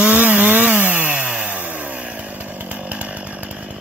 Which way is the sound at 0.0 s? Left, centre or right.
Right.